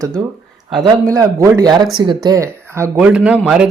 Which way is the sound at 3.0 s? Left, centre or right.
Centre.